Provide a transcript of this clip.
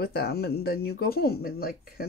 with them, and then you go home and like